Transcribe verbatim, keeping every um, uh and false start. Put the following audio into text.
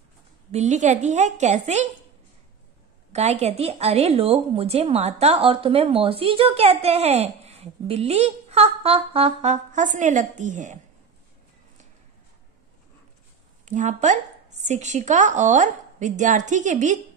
बिल्ली कहती है, कैसे? गाय कहती है, अरे लोग मुझे माता और तुम्हें मौसी जो कहते हैं। बिल्ली हा हा हा हा हंसने लगती है। यहाँ पर शिक्षिका और विद्यार्थी के बीच।